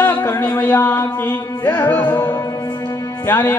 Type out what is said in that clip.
करणी मैया की जय हो। प्यारे।